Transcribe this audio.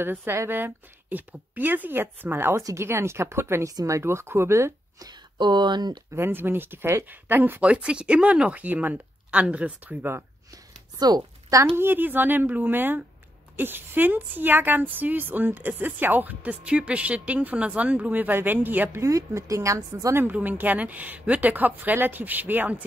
Dasselbe. Ich probiere sie jetzt mal aus. Die geht ja nicht kaputt, wenn ich sie mal durchkurbel. Und wenn sie mir nicht gefällt, dann freut sich immer noch jemand anderes drüber. So, dann hier die Sonnenblume. Ich finde sie ja ganz süß und es ist ja auch das typische Ding von der Sonnenblume, weil wenn die erblüht mit den ganzen Sonnenblumenkernen, wird der Kopf relativ schwer und sie